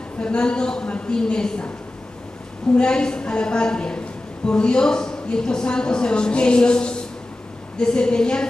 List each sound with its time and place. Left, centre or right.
0.2 s a woman's voice: centre
2.7 s a woman's voice: centre